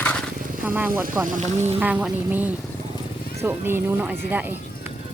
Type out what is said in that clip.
เฮามางวดก่อนน่ะบ่มี มางวดนี้มี โชคดีหนูน้อยสิได้